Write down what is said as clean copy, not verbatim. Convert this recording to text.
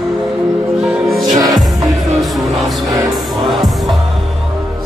C'è il feu sous l'aspect.